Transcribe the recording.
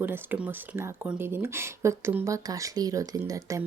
ಸ್ಪೂನಷ್ಟು ಮೊಸರನ್ನ ಹಾಕ್ಕೊಂಡಿದ್ದೀನಿ. ಇವಾಗ ತುಂಬ ಕಾಸ್ಟ್ಲಿ ಇರೋದ್ರಿಂದ.